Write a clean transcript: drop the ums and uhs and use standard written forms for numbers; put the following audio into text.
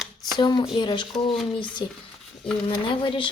Цьому іграшковому місці. І мене вирішили.